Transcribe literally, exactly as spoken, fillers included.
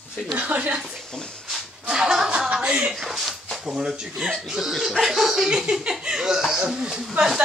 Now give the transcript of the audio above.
¿En serio? Ahora sí. Come. Como los chicos. Eso es queso. Falta.